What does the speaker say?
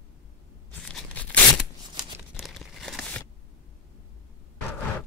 (no speech)